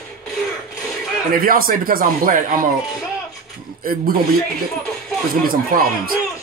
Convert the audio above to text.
And if y'all say because I'm black, there's gonna be some problems.